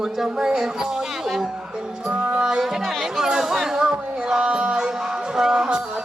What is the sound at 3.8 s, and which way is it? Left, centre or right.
Music, centre.